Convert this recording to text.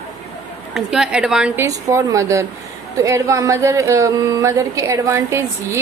इसके बाद advantage for mother, तो मदर के एडवांटेज ये।